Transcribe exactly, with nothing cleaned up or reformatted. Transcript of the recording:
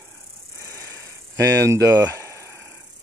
And uh,